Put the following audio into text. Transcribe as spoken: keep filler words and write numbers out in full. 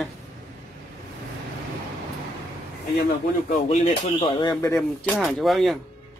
Anh em nào có nhu cầu có liên hệ số điện thoại của em, bên em chữa hàng cho bác nha.